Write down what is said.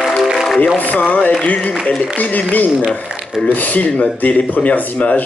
Et enfin, elle illumine le film dès les premières images.